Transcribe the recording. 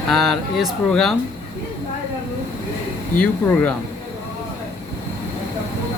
R S program, you program.